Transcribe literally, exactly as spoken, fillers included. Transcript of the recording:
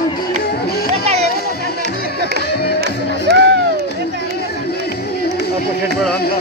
अर्को सेटबाट हो नि त।